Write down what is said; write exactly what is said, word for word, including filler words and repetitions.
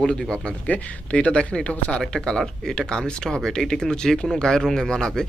বলে দিব আপনাদেরকে। তো এটা দেখেন, এটা হচ্ছে আরেকটা কালার, এটা কামিজটা হবে এটা, এটা কিন্তু যে কোনো গায়ের রঙে মানাবে।